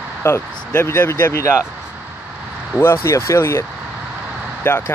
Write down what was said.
Oh, www.wealthyaffiliate.com.